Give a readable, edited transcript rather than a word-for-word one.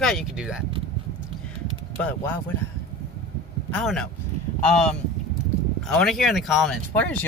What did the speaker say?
You could do that. But why would I? I don't know. I want to hear in the comments, what is